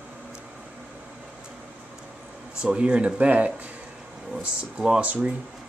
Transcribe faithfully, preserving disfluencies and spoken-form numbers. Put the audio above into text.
So here in the back was a glossary.